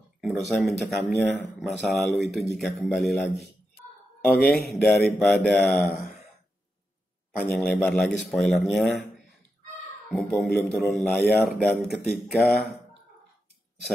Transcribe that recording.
Menurut saya mencekamnya masa lalu itu jika kembali lagi. Oke, daripada panjang lebar lagi spoilernya, mumpung belum turun layar dan ketika saya